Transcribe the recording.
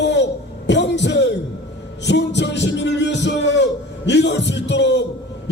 평생 순천 시민을 위해서 일할 수 있도록.